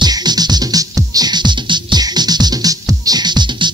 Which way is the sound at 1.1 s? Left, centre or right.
Right.